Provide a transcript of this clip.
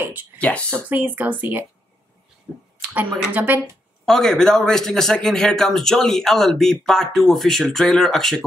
Yes. So please go see it. And we're gonna jump in. Okay, without wasting a second, here comes Jolly LLB Part 2 official trailer, Akshay.